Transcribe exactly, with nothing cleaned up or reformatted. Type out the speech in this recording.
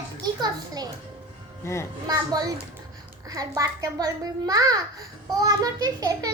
কি করলে? হ্যাঁ। মা বল, আর বাচ্চা বলবে, মা, ও আমাকে খেয়ে।